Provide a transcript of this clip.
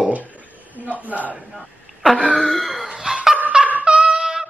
Not low, no.